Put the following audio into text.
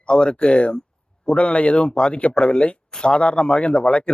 அவருக்கு உடல்நிலை எதுவும் பாதிக்கப்படவில்லை. சாதாரணமாக இந்த வழக்கில்.